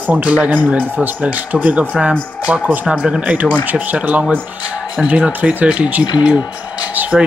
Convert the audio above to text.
Phone to lag anyway in the first place. 2 gig of RAM, quad-core Snapdragon 801 chipset along with Adreno 330 GPU. It's very